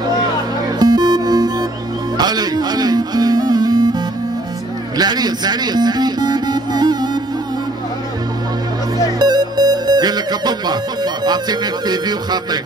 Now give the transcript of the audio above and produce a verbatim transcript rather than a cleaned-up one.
علي العريس العريس قال لك بابا اعطينا ال P V وخاطيك.